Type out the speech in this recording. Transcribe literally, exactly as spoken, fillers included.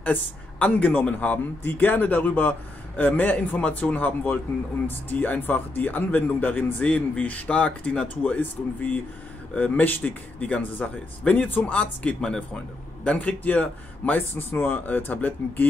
Es angenommen haben, die gerne darüber äh, mehr Informationen haben wollten und die einfach die Anwendung darin sehen, wie stark die Natur ist und wie äh, mächtig die ganze Sache ist. Wenn ihr zum Arzt geht, meine Freunde, dann kriegt ihr meistens nur äh, Tabletten gegen